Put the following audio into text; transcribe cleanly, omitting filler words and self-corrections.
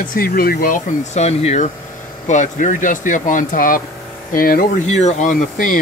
See really well from the sun here, but it's very dusty up on top. And over here on the fan,